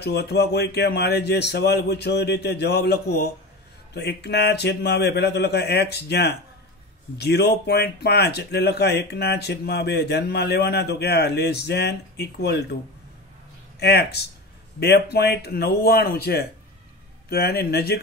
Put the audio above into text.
અથવા કોઈ કે મારે જે સવાલ પૂછ્યો એ રીતે જવાબ લખવો, તો એકના છેદમાં બે. પહેલાં તો લખાય એક્સ જ્યાં 0.5, એટલે લખાય એકના છેદમાં બે. ધ્યાનમાં લેવાના તો કે આ less than equal to x 2.99 છે, તો એની નજીક.